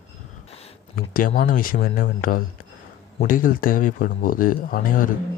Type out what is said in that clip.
முக்கியமான விஷயம் என்னவென்றால், உடைகள் தேவைப்படும் போது அனைவரும்.